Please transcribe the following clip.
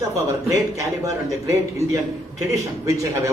Of our great caliber and the great Indian tradition which have.